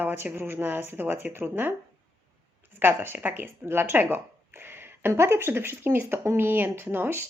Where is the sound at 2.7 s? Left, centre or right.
Right.